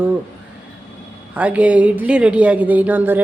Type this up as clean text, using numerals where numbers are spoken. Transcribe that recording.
ಹಾಗೆ ಇಡ್ಲಿ ರೆಡಿಯಾಗಿದೆ. ಇನ್ನೊಂದು.